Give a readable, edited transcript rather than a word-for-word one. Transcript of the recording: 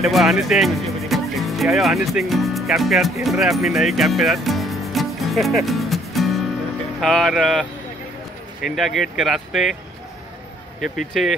हनी सिंह, ये हनी सिंह कैप के साथ खेल रहे हैं अपनी नई कैप के साथ। और इंडिया गेट के रास्ते ये पीछे।